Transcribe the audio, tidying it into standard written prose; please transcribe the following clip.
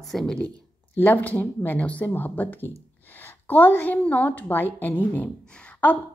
से मिली। Loved him, मैंने उससे मोहब्बत की। Call him not by any name. अब।